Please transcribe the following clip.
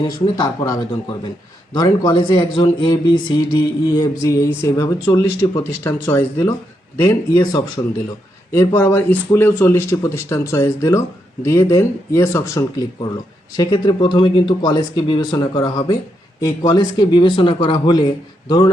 শুনে তারপর আবেদন করবেন। ধরেন কলেজে একজন A B C D E F G H এইভাবে 40টি প্রতিষ্ঠান চয়েস দিল, দেন ইয়েস অপশন দিল। এরপর আবার স্কুলেও 40টি প্রতিষ্ঠান চয়েস দিল, দিয়ে দেন yes option click করলো। সেক্ষেত্রে প্রথমে কিন্তু কলেজকে বিবেচনা করা হবে। এই কলেজকে বিবেচনা করা হলে ধরুন।